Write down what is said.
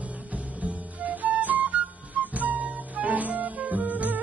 (no speech)